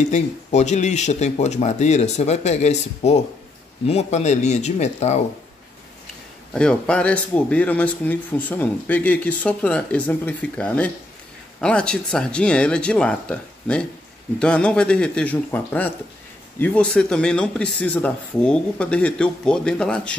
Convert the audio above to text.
E tem pó de lixa, tem pó de madeira. Você vai pegar esse pó numa panelinha de metal. Aí, ó, parece bobeira, mas comigo funciona muito. Peguei aqui só para exemplificar, né? A latinha de sardinha, ela é de lata, né? Então ela não vai derreter junto com a prata. E você também não precisa dar fogo para derreter o pó dentro da latinha.